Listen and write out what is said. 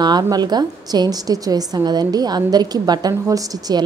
నార్మల్గా chain stitch వేస్తాం కదండి, అందరికీ button whole stitch.